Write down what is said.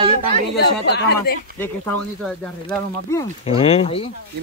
Ahí también yo siento, cama, de que está bonito de arreglarlo más bien. Ahí.